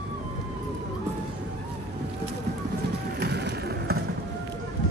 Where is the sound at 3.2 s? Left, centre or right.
Right.